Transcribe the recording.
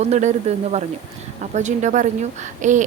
ഇടരുത് എന്ന് പറഞ്ഞു. അപ്പോൾ ജിൻഡോ പറഞ്ഞു,